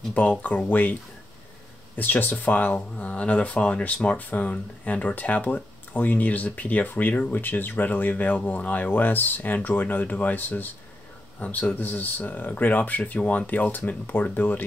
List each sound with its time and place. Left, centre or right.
0.4 s speech: left
2.0 s speech: left